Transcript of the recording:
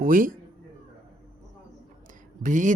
We, VE।